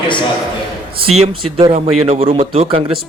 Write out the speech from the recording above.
ಸಾಧ್ಯ. ಸಿಎಂ ಸಿದ್ದರಾಮಯ್ಯನವರು ಮತ್ತು ಕಾಂಗ್ರೆಸ್.